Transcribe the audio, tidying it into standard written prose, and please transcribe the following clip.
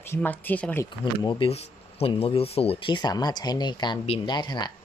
ที่มักที่จะผลิตหุ่นโมบิลสูทที่สามารถใช้ในการบินได้ถนัด